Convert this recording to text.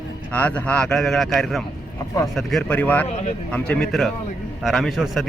आज हा आगळा वेगळा कार्यक्रम सदगीर परिवार, आमचे मित्र रामेश्वर.